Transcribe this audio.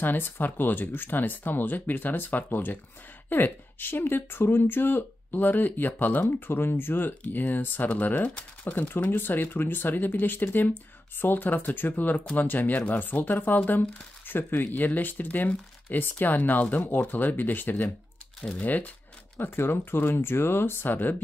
Tanesi farklı olacak. 3 tanesi tam olacak. Bir tanesi farklı olacak. Evet. Şimdi turuncuları yapalım. Turuncu sarıları. Bakın turuncu sarıyı turuncu sarıyla birleştirdim. Sol tarafta çöp olarak kullanacağım yer var. Sol tarafa aldım. Çöpü yerleştirdim. Eski haline aldım. Ortaları birleştirdim. Evet. Bakıyorum turuncu sarı.